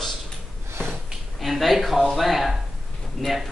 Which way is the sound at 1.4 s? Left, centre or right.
Centre.